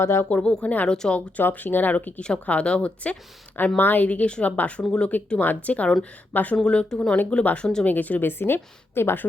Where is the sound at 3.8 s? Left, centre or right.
Left.